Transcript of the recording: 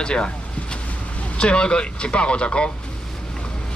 最后一个150块。